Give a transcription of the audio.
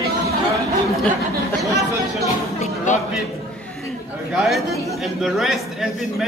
Not such a rapid guide, and the rest has been made.